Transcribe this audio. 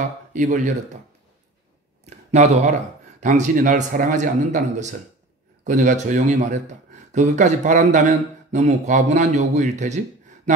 입을 열었다. 나도 알아. 당신이 날 사랑하지 않는다는 것을. 그녀가 조용히 말했다. 그것까지 바란다면 너무 과분한 요구일 테지?